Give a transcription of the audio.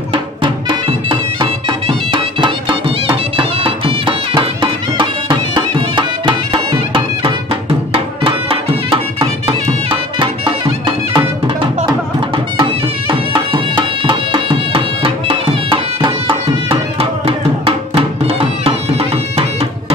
(no speech)